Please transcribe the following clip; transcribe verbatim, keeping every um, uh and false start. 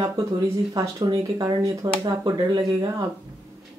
आपको थोड़ी सी फास्ट होने के कारण ये थोड़ा सा आपको डर लगेगा। आप।